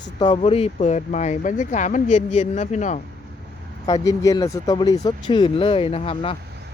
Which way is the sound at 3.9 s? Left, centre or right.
Centre.